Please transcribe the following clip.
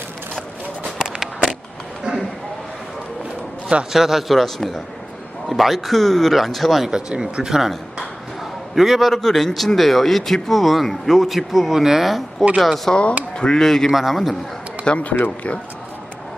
자, 제가 다시 돌아왔습니다. 이 마이크를 안 차고 하니까 좀 불편하네요. 요게 바로 그 렌치인데요. 이 뒷부분, 요 뒷부분에 꽂아서 돌리기만 하면 됩니다. 제가 한번 돌려볼게요.